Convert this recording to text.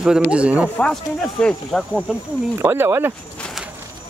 Podemos dizer, né? Eu faço tem defeito, já contando por mim. Olha, olha.